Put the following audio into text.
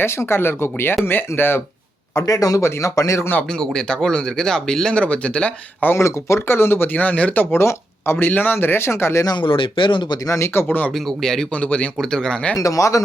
Ration கார்டில் இருக்கக்கூடிய இந்த அப்டேட் வந்து பார்த்தீங்கன்னா பண்ணியிருக்கணும் அப்படிங்கக்கூடிய தகவல் வந்துருக்குது. அப்படி இல்லைங்கிற பட்சத்தில் அவங்களுக்கு பொருட்கள் வந்து பார்த்தீங்கன்னா நிறுத்தப்படும். அப்படி இல்லைன்னா அந்த ரேஷன் கார்டுலேருந்து அவங்களுடைய பேர் வந்து பார்த்தீங்கன்னா நீக்கப்படும் அப்படிங்கக்கூடிய அறிவிப்பு வந்து பார்த்தீங்கன்னா கொடுத்துருக்காங்க. இந்த மாதம்.